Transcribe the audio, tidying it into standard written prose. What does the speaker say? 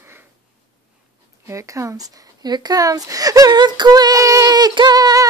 Here it comes. Here it comes. Earthquake!